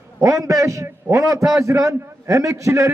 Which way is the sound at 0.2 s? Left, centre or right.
Right.